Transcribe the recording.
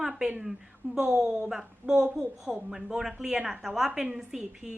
มาเป็นโบแบบโบผูกผมเหมือนโบนักเรียนอะแต่ว่าเป็นสีพี